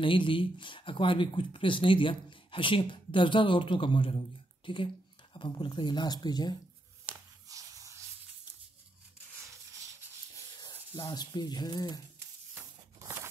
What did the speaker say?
नहीं ली, अखबार भी कुछ प्रेस नहीं दिया। हशिंग 10-10 औरतों का मर्डर हो गया। ठीक है, अब हमको लगता है ये लास्ट पेज है, लास्ट पेज है।